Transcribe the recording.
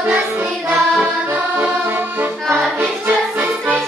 На сніданок, а вівчар.